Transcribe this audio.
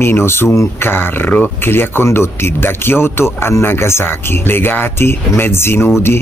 Su un carro che li ha condotti da Kyoto a Nagasaki, legati, mezzi nudi.